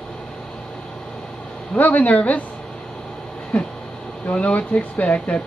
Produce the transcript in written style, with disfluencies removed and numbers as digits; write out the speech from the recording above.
A little bit nervous. Don't know what to expect. I